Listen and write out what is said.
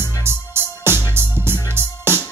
(no speech)